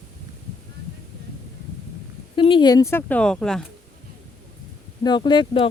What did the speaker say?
คือมีเห็นสักดอกล่ะ ดอกเล็กดอก